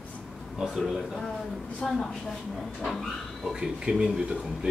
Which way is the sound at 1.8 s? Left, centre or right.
Centre.